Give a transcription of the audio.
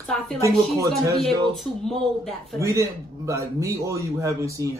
So I feel like she's going to be able to mold that for them. We didn't, like, me or you haven't seen